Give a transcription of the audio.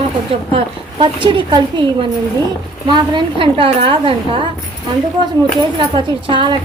కొంచెం పచ్చడి కలిపి ఇవ్వమనింది. మా ఫ్రెండ్ కంట రాదంట, అందుకోసం నువ్వు చేసిన పచ్చడి చాలా.